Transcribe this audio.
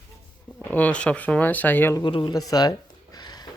ও সবসময় শাহিওয়াল গরুগুলো চায়।